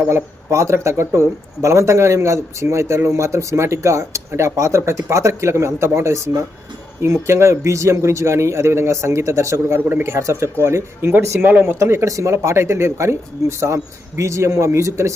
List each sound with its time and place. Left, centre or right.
0.1 s a man's voice: right
11.3 s speech: right
11.8 s a man's voice: right